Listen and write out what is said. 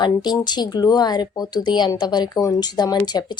అంటించి గ్లూ ఆరిపోతుంది అంతవరకు ఉంచుదామని చెప్పి.